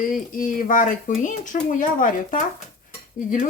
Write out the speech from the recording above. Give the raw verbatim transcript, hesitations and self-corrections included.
І варить по-іншому. Я варю так і ділю.